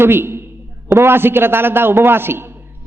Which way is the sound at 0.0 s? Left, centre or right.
Right.